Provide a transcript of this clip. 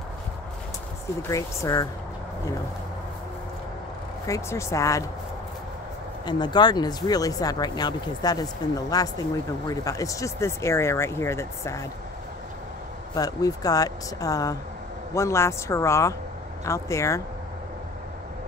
See, the grapes are, you know, grapes are sad. And the garden is really sad right now because that has been the last thing we've been worried about. It's just this area right here that's sad. But we've got one last hurrah out there.